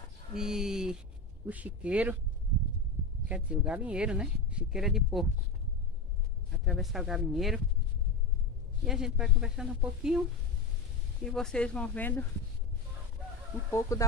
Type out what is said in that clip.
E o chiqueiro, quer dizer, o galinheiro, né? Chiqueiro é de porco. Atravessar o galinheiro. E a gente vai conversando um pouquinho e vocês vão vendo um pouco da